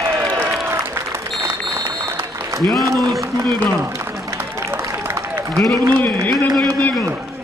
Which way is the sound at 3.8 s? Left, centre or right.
Right.